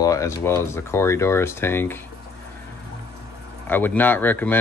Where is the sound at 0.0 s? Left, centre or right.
Centre.